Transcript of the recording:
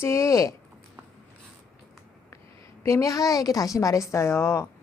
뱀이 하하에게 다시 말했어요.